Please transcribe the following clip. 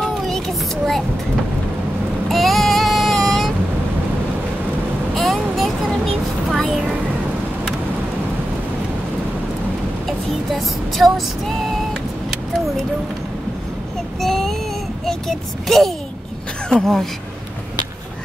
We can slip. And there's gonna be fire. If you just toast it a little, and then it gets big.